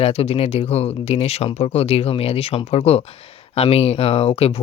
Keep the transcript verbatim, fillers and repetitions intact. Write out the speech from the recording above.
এতদিনের দীর্ঘ দিনের সম্পর্ক, দীর্ঘমেয়াদী সম্পর্ক, আমি ওকে।